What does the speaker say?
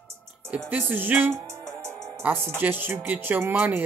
If this is you, I suggest you get your money.